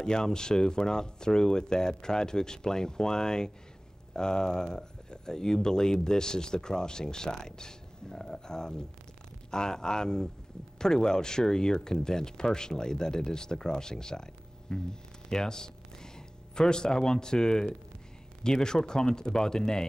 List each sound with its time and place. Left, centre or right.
0.0 s speech: left